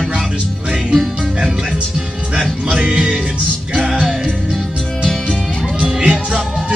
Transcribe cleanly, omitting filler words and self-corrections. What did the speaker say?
Ground his plane and let that money hit sky. He dropped.